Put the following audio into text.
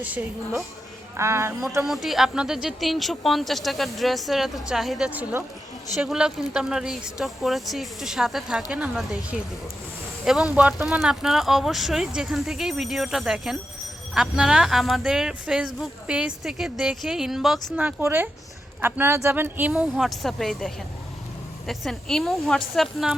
সেইগুলো। আর মোটামুটি আপনাদের যে 350 টাকার ড্রেসের এত চাহিদা ছিল, সেগুলোও কিন্তু আমরা রিস্টক করেছি। একটু সাথে থাকেন, আমরা দেখিয়ে দিব। এবং বর্তমান আপনারা অবশ্যই যেখান থেকেই ভিডিওটা দেখেন, আপনারা আমাদের ফেসবুক পেজ থেকে দেখে ইনবক্স না করে আপনারা যাবেন ইমো হোয়াটসঅ্যাপেই দেখেন, দেখছেন ইমো হোয়াটসঅ্যাপ।